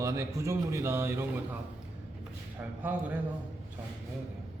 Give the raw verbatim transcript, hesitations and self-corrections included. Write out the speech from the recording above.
안에 구조물이나 이런 걸 다 잘 파악을 해서 잘 해야 돼요.